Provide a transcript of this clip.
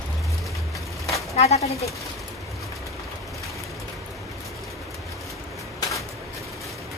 दादाकडे दे.